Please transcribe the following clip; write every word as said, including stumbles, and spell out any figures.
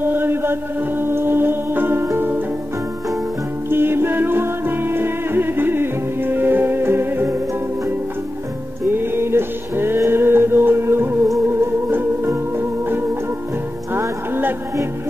Du bateau qui m'éloignait du quai, une chaîne dans l'eau a claqué.